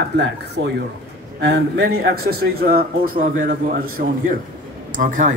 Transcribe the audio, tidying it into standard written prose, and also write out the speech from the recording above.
Black for Europe. And many accessories are also available as shown here. Okay.